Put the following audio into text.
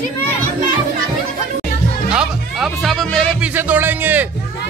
अब सब मेरे पीछे दौड़ेंगे।